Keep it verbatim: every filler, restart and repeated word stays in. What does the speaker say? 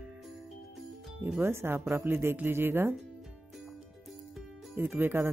ये बस आप रफली देख लीजिएगा। ಇದಕ್ಕೆ ಬೇಕಾದ.